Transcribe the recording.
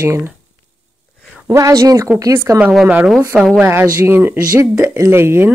وعجين الكوكيز كما هو معروف فهو عجين جد لين.